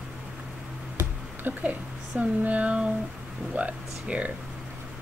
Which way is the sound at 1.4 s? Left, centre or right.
Right.